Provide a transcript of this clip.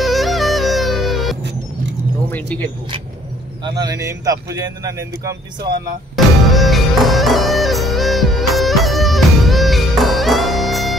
నువ్వు మీ ఇంటికి వెళ్ళిపో. అన్న నేను ఏం తప్పు చేయండి, నన్ను ఎందుకు పంపిస్తావు అన్న?